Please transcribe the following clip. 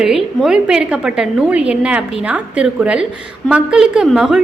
மொழிபெயர்க்கப்பட்ட நூல் என்ன அப்படின்னா திருக்குறள். மக்களுக்கு மகிழ்ச்சி.